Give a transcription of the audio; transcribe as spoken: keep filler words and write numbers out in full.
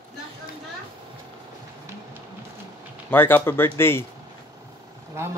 Mark, happy birthday. Salamat.